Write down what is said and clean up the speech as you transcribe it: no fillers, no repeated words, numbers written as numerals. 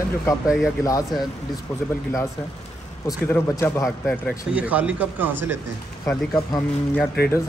जो कप है या गिलास है, डिस्पोजेबल गिलास है, उसकी तरफ बच्चा भागता है अट्रैक्शन। तो ये खाली कप कहाँ से लेते हैं? खाली कप हम या ट्रेडर्स।